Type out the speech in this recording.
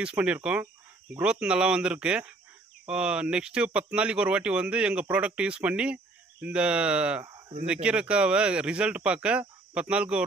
Use பண்ணியிருக்கோம். Growth நல்லா வந்திருக்கு. நெக்ஸ்ட்டு 10 நாளைக்கு ஒரு வாட்டி வந்து எங்கள் ப்ராடக்ட் யூஸ் பண்ணி இந்த கீரைக்காவை ரிசல்ட் பார்க்க 10 நாளுக்கு ஒரு.